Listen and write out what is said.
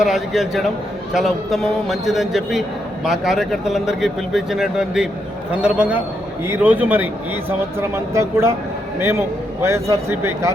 రాజకీయాలు చేయడం చాలా ఉత్తమము, మంచిదని చెప్పి మా కార్యకర్తలందరికీ పిలిపించినటువంటి సందర్భంగా ఈరోజు మరి ఈ సంవత్సరం అంతా కూడా మేము వైఎస్ఆర్సీపీ.